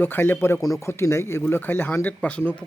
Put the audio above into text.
খাইলে পরে কোনো ক্ষতি নাই, এগুলো খাইলে 100% উপকার।